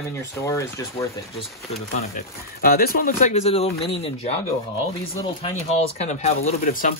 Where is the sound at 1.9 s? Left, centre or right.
Left.